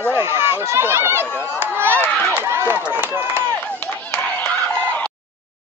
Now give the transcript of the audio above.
Way. Oh, she did on purpose, I guess. No, that was good. She did on purpose, yep.